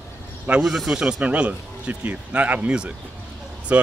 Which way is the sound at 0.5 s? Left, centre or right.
Centre.